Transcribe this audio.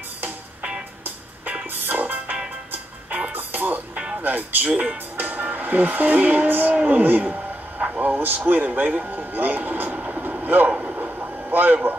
What the fuck? What the fuck? I got drip. The fuck going on? Believe it. Well, we're squidding, baby. It is. Yo, Piper.